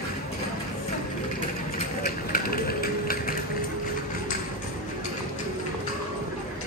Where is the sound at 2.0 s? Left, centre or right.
Left.